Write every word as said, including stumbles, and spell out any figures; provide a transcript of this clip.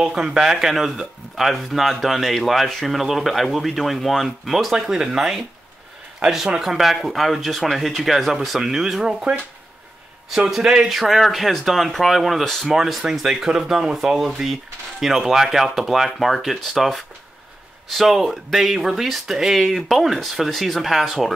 Welcome back. I know I've not done a live stream in a little bit. I will be doing one most likely tonight. I just want to come back. I would just want to hit you guys up with some news real quick. So today, Treyarch has done probably one of the smartest things they could have done with all of the, you know, blackout, the black market stuff. So they released a bonus for the season pass holders.